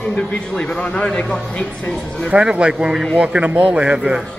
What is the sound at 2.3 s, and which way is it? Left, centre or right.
Speech, right.